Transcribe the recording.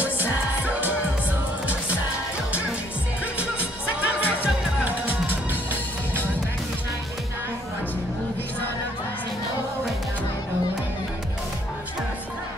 Second verse, Jamaica.